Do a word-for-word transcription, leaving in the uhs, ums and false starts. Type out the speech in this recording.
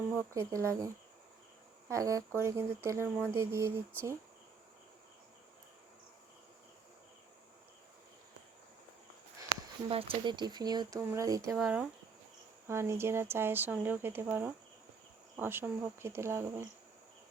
অসম্ভব খেতে লাগে। এক এক করে কিন্তু তেলের মধ্যে দিয়ে দিচ্ছি। বাচ্চাদের টিফিনেও তোমরা দিতে পারো আর নিজেরা চায়ের সঙ্গেও খেতে পারো, অসম্ভব খেতে লাগবে।